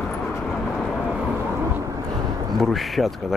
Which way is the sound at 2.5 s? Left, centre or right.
Centre.